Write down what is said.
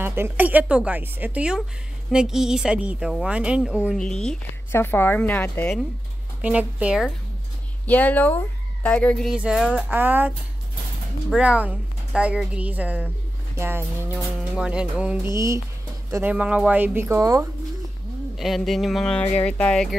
Natin. Ay, ito guys. Ito yung nag-iisa dito. One and only sa farm natin. Pinag-pair. Yellow Tiger Grizzle at brown Tiger Grizzle. Yan. Yun yung one and only. Ito na yung mga YB ko. And then yung mga rare tiger.